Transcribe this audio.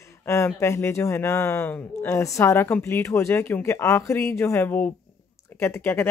पहले जो है ना सारा कंप्लीट हो जाए, क्योंकि आखिरी जो है वो कहते क्या कहते हैं।